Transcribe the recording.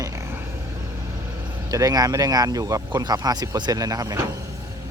จะได้งานไม่ได้งานอยู่กับคนขับ 50%เลยนะครับเนี่ย